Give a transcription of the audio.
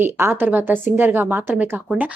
ఆ తర్వాత సింగర్ గా మాత్రమే కాకుండా